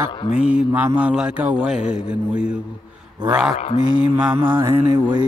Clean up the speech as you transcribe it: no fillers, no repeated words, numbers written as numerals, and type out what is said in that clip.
Rock me, mama, like a wagon wheel. Rock me, mama, any way.